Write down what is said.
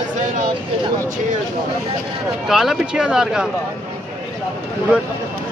Sir आपको 6000। काला भी 6000 का।